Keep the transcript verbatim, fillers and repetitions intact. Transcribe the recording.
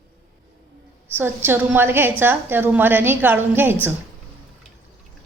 स्वच्छ रुमाल घ्यायचा, त्या रुमालाने गाळून घ्यायचं.